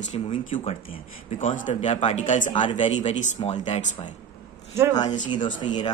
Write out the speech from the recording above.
Moving क्यों करते हैं? Because their particles are very very small, that's why. हाँ, जैसे कि दोस्तों ये रहा।